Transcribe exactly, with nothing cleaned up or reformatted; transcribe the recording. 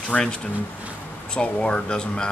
Drenched in salt water, it doesn't matter.